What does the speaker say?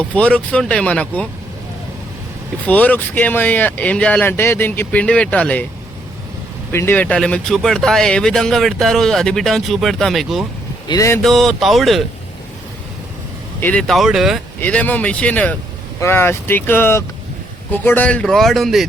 4 hooks ఉంటాయి మనకు. ఈ 4 హుక్స్కి ఏం చేయాలంటే దీనికి పిండి పెట్టాలి. మీకు చూపెడతా ఏ విధంగా పెడతారో అది బిడ్డ చూపెడతా మీకు. ఇదేందో తౌడు, ఇది తౌడు. ఇదేమో machine stick crocodile rod ఉంది.